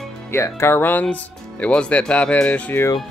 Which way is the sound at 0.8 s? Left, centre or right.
Left.